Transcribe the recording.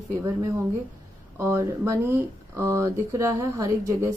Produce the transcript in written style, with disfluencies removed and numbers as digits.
Favour में होंगे और मनी दिख रहा है हर एक जगह।